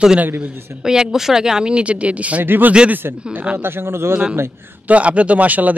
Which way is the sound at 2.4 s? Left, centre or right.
Right.